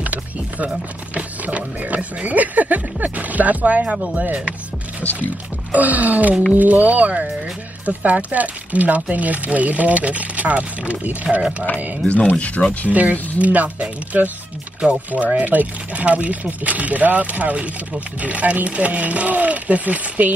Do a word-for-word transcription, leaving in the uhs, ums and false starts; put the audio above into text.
The pizza. It's so embarrassing. That's why I have a list. That's cute. Oh, Lord. The fact that nothing is labeled is absolutely terrifying. There's no instructions. There's nothing. Just go for it. Like, how are you supposed to heat it up? How are you supposed to do anything? This is stained.